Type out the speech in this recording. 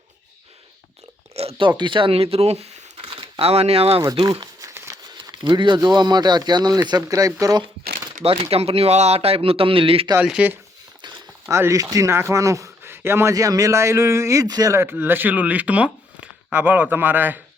તો કિસાન મિત્રો, આવા ને આવા વધુ વિડીયો જોવા માટે આ ચેનલને સબસ્ક્રાઈબ કરો. બાકી કંપનીવાળા આ ટાઈપનું તમને લિસ્ટ આલશે. આ લિસ્ટથી નાખવાનું, એમાં જ્યાં મેલાયેલું એ જ છે લખેલું લિસ્ટમાં. આ ભાળો તમારે.